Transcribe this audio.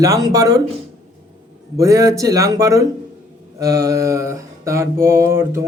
Lung পারল, বোঝা যাচ্ছে লাং পারল। তারপর।